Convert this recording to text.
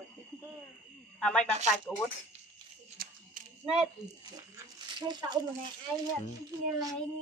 អាម៉េចបានខ្លាចក្អួត ណែហើយតើម្នាក់ឯងអ្នកគ្នាលេង។